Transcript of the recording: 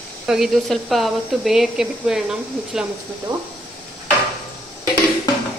ಇವಾಗ ಇದು ಸ್ವಲ್ಪ ಹೊತ್ತು ಬೇಯಕ್ಕೆ ಬಿಟ್ಬಿಡೋಣ, ಮುಚ್ಚಳ ಮುಚ್ಚಿಬಿಟ್ಟು.